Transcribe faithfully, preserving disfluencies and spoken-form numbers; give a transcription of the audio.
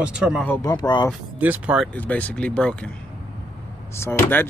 I tore my whole bumper off. This part is basically broken. So that